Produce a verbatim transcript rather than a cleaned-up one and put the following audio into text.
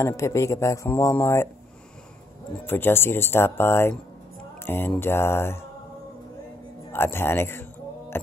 And Pippi to get back from Walmart, for Jesse to stop by, and uh, I panic. I